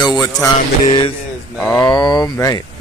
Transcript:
Know what time it is. Oh man.